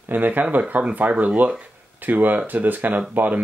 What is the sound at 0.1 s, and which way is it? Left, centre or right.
Speech, right.